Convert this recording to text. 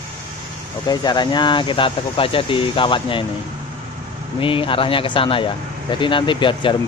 Oke, caranya kita tekuk aja di kawatnya ini. Ini arahnya ke sana ya. Jadi nanti biar jarum.